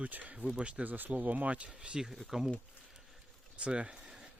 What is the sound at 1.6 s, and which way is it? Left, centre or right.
Speech, right.